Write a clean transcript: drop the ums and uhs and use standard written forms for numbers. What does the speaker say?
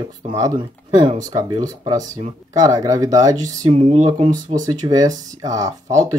Acostumado, né? Os cabelos pra cima. Cara, a gravidade simula como se você tivesse... A falta